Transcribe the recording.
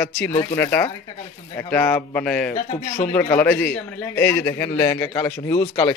যাচ্ছি নতুন একটা মানে খুব সুন্দর কালার। এই যে দেখেন লেহেঙ্গা collection, huge collection.